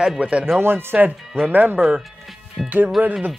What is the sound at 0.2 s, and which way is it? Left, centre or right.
Speech, right.